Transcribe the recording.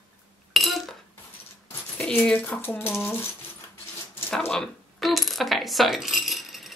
Boop. Get you a couple more. That one. Boop. Okay, so.